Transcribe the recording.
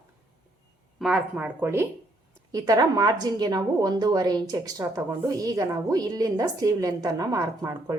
Mark ಮಾಡ್ಕೊಳ್ಳಿ. ಈ ಥರ ಮಾರ್ಜಿನ್ಗೆ ನಾವು 1.5 ಇಂಚ್ ಎಕ್ಸ್ಟ್ರಾ ತಗೊಂಡು ಈಗ ನಾವು ಇಲ್ಲಿಂದ ಸ್ಲೀವ್ ಲೆಂತನ್ನು ಮಾರ್ಕ್ ಮಾಡ್ಕೊಳ್ಬೇಕು.